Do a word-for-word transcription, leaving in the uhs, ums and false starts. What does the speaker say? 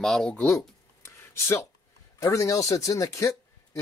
Model glue. So everything else that's in the kit